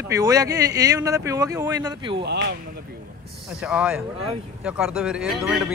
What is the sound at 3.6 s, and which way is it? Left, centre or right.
Speech, centre.